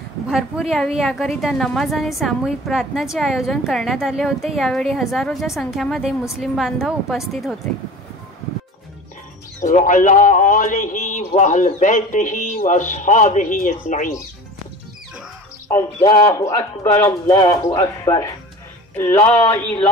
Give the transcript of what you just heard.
भरपूर यावी याकरिता नमाज आणि सामूहिक प्रार्थनाचे आयोजन करण्यात आले होते. यावेळी हजारोच्या संख्येमध्ये मुस्लिम बांधव उपस्थित होते. وعلى آله وأهل بيته وأصحابه أجمعين. الله أكبر، الله أكبر، لا إله.